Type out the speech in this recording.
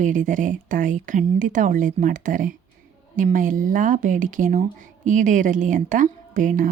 ಬೇಡಿದರೆ ತಾಯಿ ಖಂಡಿತ ಒಳ್ಳೇದು ಮಾಡ್ತಾರೆ. ನಿಮ್ಮ ಎಲ್ಲ ಬೇಡಿಕೆನೂ ಈಡೇರಲಿ ಅಂತ.